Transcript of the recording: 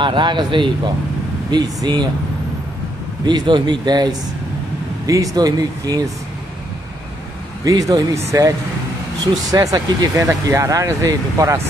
Aragas Veículo, ó. Bizinha, Biz 2010, Biz 2015, Biz 2007. Sucesso aqui de venda aqui, Aragas Veículo do coração.